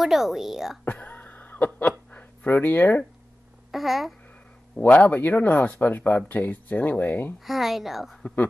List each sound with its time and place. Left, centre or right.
0.0 s a woman's voice: centre
0.8 s throat clearing: left
3.7 s a woman's voice: centre
4.7 s speech: left
7.3 s a woman's voice: centre